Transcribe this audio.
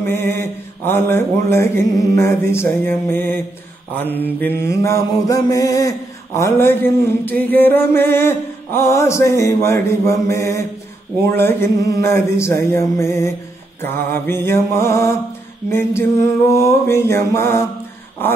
அல உலகின் அதிசயமே, அன்பின் அமுதமே, அழகின் சிகரமே, ஆசை வடிவமே, உலகின் அதிசயமே, காவியமா நெஞ்சில் ஓவியமா.